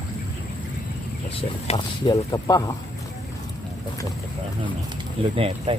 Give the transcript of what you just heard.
Pasyal-pasyal ka pa, ha? Pasyal ka sa ano, no? Luneta.